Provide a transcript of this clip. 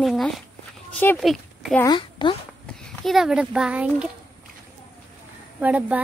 നിങ്ങൾ ക്ഷമിക്കുക. അപ്പം ഇതവിടെ ഭയങ്കര ഇവിടെ.